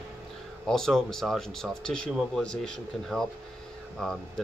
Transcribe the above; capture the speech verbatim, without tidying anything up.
Also, massage and soft tissue mobilization can help. Um, this